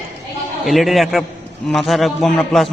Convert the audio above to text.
এলইডির একটা মাথা রাখবো আমরা প্লাস।